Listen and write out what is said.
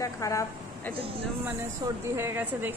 খারাপ, একটু মানে সর্দি হয়ে গেছে দেখি।